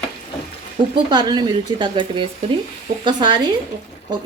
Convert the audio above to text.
ఉప్పు కారాన్ని మీ రుచి తగ్గట్టు వేసుకుని ఒక్కసారి.